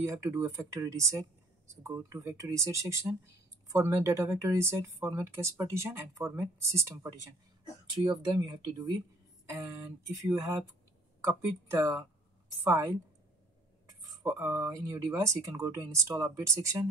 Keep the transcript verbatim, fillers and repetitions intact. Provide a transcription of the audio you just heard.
You have to do a factory reset. So go to factory reset section, format data factory reset, format cache partition, and format system partition. Three of them you have to do it. And if you have copied the file for, uh, in your device, you can go to install update section.